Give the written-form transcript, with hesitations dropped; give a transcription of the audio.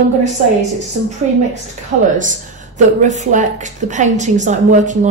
I'm going to say is it's some pre-mixed colours that reflect the paintings that I'm working on.